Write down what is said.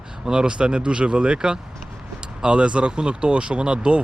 Вона росте не дуже велика, але за рахунок того, що вона довго.